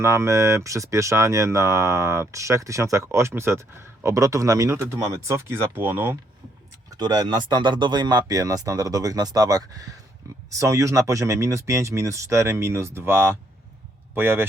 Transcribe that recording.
Zaczynamy przyspieszanie na 3800 obrotów na minutę. Tu mamy cofki zapłonu, które na standardowej mapie, na standardowych nastawach są już na poziomie minus 5, minus 4, minus 2. Pojawia